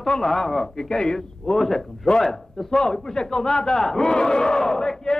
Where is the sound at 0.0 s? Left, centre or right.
Centre.